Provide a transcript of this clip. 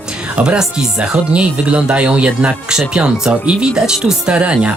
Obrazki z zachodniej wyglądają jednak krzepiąco i widać tu starania.